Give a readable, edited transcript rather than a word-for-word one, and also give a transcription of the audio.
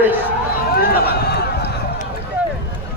জিন্দাবাদ।